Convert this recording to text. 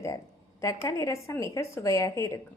தக்காளி ரசம் மிக சுவையாக இருக்கும்.